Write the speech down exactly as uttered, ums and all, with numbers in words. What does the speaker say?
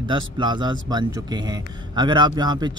दस प्लाजाज बन चुके हैं। अगर आप यहाँ पे।